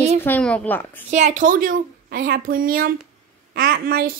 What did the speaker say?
He's playing Roblox. See, I told you I have premium at my.